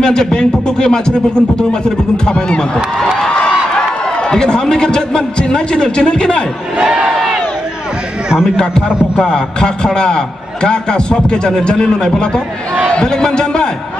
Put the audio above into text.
जे bank पुटू के माछरे बिल्कुल पुतु माछरे बिल्कुल खाबाई नो मानतो, लेकिन हमने के जत मन नहीं चिनल चिनल की नहीं, हमें काठार पोका खाखड़ा का सबके जाने जाने नहीं बोला तो बेलेग मान जान भाई।